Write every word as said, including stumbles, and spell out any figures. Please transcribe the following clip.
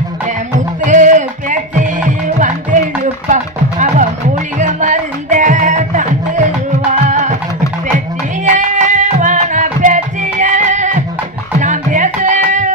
என் முத்து பேச்சு வந்து இருப்பா, அவ மூலிகை மருந்த தந்துருவா. பேச்சிய வான பேச்சிய நான் பேச.